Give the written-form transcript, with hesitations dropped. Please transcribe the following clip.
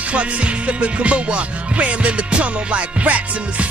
Club scene sipping Kahlua, crammed in the tunnel like rats in the